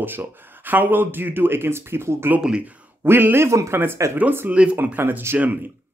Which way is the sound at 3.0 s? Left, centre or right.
Right.